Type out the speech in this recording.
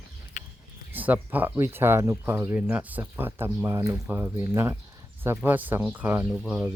Sabbavijjānubhāvena sabbadhammānubhāvena sabbasaṅghānubhāvena.